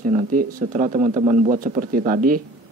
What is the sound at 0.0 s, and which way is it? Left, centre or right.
A man's voice, centre.